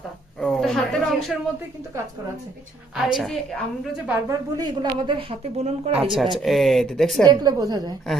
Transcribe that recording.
এটা হাতের অংশের মধ্যে কিন্তু কাজ করা আছে। আর এই যে আমরা যে বারবার বলি, এগুলো আমাদের হাতে বুনন করা। আচ্ছা আচ্ছা, এই দেখছেন, দেখলে বোঝা যায়।